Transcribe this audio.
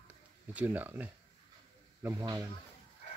Nó chưa nở này, đâm hoa lên này.